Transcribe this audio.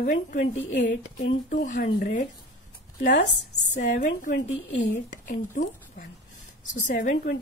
728 into 100 plus 728 into 1. So 728.